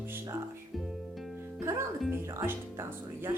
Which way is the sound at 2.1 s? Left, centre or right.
Right.